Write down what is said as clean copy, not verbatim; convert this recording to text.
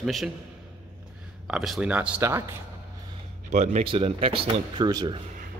Transmission, obviously not stock, but makes it an excellent cruiser.